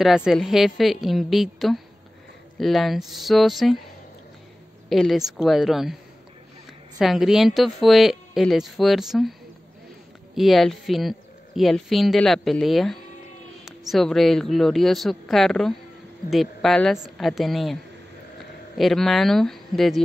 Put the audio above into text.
Tras el jefe invicto lanzóse el escuadrón. Sangriento fue el esfuerzo y al fin de la pelea, sobre el glorioso carro de Palas Atenea, hermano de